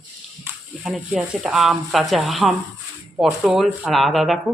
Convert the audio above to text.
এখানে কি আছে? এটা আম, কাঁচা আম, পটল আর আদা। দেখো।